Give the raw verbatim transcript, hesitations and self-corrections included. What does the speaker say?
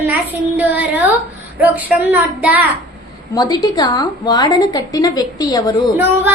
సింధూరు వృక్షం నొద్ద. మొదటిగా ఓడను కట్టిన వ్యక్తి ఎవరు? నోవా.